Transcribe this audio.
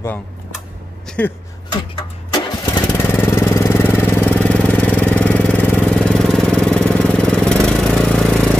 방.